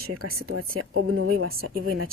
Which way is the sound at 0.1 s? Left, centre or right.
Right.